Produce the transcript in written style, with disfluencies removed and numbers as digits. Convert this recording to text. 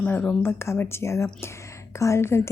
ரொம்ப கவர்ச்சியாக கால்கள்.